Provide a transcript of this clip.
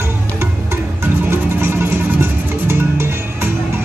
(no speech)